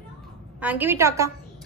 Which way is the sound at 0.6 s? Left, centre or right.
Centre.